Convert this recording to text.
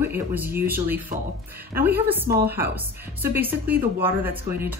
It was usually full. And we have a small house. So basically the water that's going into